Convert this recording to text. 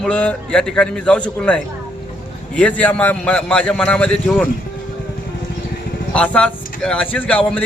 या ठिकाणी मी जाऊ शकलो नाही. हेच या माझ्या मनामध्ये ठेवून अशीच गावामध्ये.